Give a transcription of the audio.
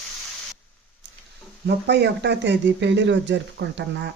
31వ తేదీ పెళ్లి రోజు జరుపుకుంటున్న.